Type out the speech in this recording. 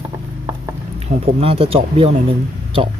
ของผมน่าจะเจาะเบี้ยวหน่อยนึง เจาะ